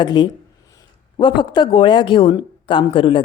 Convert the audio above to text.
लागली व फक्त गोळ्या घेऊन काम करू लागली.